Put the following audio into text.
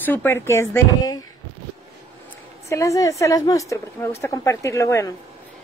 Súper, que es de... Se las muestro porque me gusta compartir lo bueno.